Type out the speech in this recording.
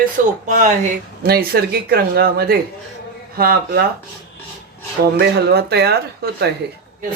सोपा आहे. नैसर्गिक रंगामध्ये हा आपला बॉम्बे हलवा तयार होत आहे.